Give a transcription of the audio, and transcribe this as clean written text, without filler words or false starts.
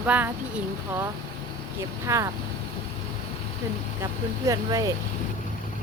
ว่าพี่อิงขอเก็บภาพ เพื่อนกับเพื่อนๆไว้